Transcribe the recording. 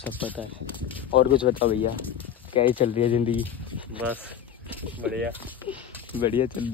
सब पता है। और कुछ बताओ भैया, क्या ही चल रही है ज़िंदगी? बस बढ़िया। बढ़िया चल।